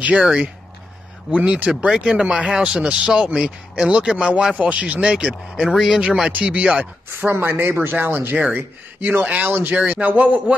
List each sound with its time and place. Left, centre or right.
0.0 s speech: right
1.9 s speech: centre
7.2 s speech: right